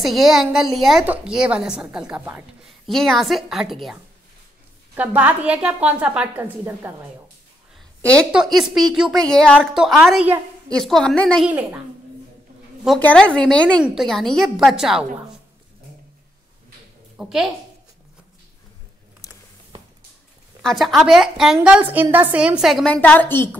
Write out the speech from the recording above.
ये एंगल लिया है तो ये वाला सर्कल का पार्ट ये यहां से हट गया। बात यह है कि आप कौन सा पार्ट कंसीडर कर रहे हो। एक तो इस PQ पे ये आर्क तो आ रही है, इसको हमने नहीं लेना, वो कह रहा है रिमेनिंग, तो यानी ये बचा हुआ। ओके, अच्छा अब है angles in the same segment are equal.